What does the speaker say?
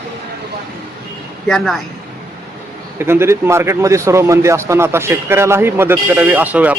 यांना आहे. एकंदरीत मार्केटमध्ये सर्व मंदी असताना आता शेतकऱ्यालाही मदत करावी असं.